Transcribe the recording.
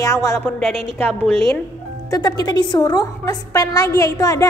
Ya, walaupun udah ada yang dikabulin, tetap kita disuruh nge-spend lagi, yaitu ada